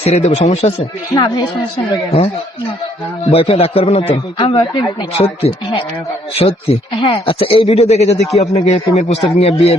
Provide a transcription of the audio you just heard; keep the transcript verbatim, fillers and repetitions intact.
ছেড়ে দেবো, সমস্যা আছে? না ভাই, সমস্যা নেই। হ্যাঁ, বয়ফ্রেন্ড রাগ করবে না তো? আমার বয়ফ্রেন্ড নাই। সত্যি? হ্যাঁ। সত্যি? হ্যাঁ। আচ্ছা, এই ভিডিও দেখে যদি কি আপনাকে প্রেমের প্রস্তাব নিয়ে বিয়ে।